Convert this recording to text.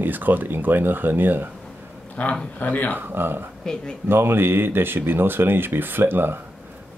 It's called the inguinal hernia. Huh? Hernia. Wait, wait. Normally, there should be no swelling, it should be flat lah.